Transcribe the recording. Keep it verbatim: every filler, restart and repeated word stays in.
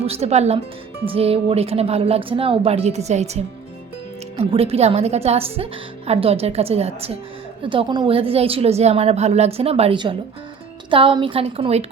বুঝতে পারলাম যে ওর এখানে ভালো লাগছে না, ও বাড়ি যেতে চাইছে। ঘুরে ফিরে আমাদের কাছে আসছে আর দরজার কাছে যাচ্ছে। তো তখন ও বোঝাতে চাইছিলো যে আমার আর ভালো লাগছে না, বাড়ি চলো। তো তাও আমি খানিকক্ষণ ওয়েট।